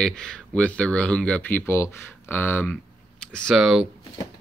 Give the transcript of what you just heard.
With the Rohingya people. So.